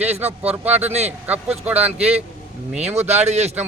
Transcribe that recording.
చేసిన పొరపాటుని కప్పుకోవడానికి మేము దాడి చేసినాం.